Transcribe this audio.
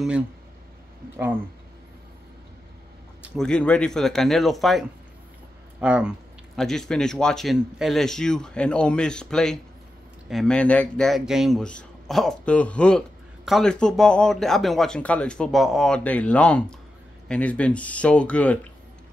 Me. We're getting ready for the Canelo fight. I just finished watching LSU and Ole Miss play, and man, that game was off the hook. College football all day. I've been watching college football all day long, and it's been so good.